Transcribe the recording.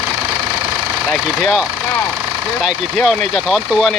ได้กี่เที่ยว ได้กี่เที่ยวนี่จะถอนตัวนี่